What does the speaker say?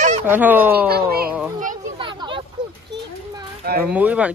Hello. Mũi bạn.